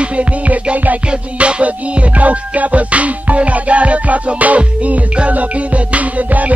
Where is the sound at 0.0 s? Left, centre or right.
Right.